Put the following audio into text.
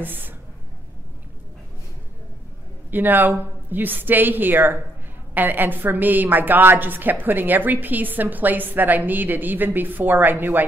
You know, you stay here, and for me, my God just kept putting every piece in place that I needed, even before I knew I